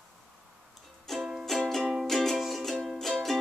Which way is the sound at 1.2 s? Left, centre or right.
Centre.